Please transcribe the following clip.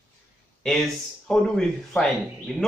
is, how do we find it? We